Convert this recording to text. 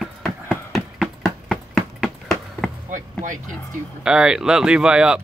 What white kids do for All right, let Levi up.